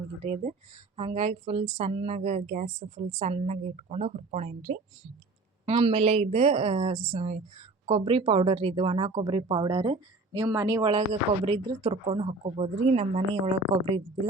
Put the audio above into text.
ರೀ ಅದು. ಹಾಗಾಗಿ ಫುಲ್ ಸಣ್ಣಗೆ ಗ್ಯಾಸ್ ಫುಲ್ ಸಣ್ಣಗೆ ಇಟ್ಕೊಂಡು ಹುರ್ಕೊಂಡೇನಿ ರೀ. ಆಮೇಲೆ ಇದು ಕೊಬ್ಬರಿ ಪೌಡರ್, ಇದು ಒಣ ಕೊಬ್ಬರಿ ಪೌಡರ್. ನೀವು ಮನೆ ಒಳಗೆ ಕೊಬ್ಬರಿ ಇದ್ರೆ ತುರ್ಕೊಂಡು ಹಾಕ್ಕೊಬೋದು ರೀ. ನಮ್ಮ ಮನೆ ಒಳಗೆ ಕೊಬ್ಬರಿ ಇದ್ದಿದ್ದಿಲ್ಲ.